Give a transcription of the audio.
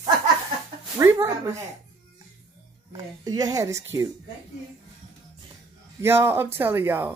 Repurpose. Yeah. Your hat is cute. Thank you. Y'all, I'm telling y'all.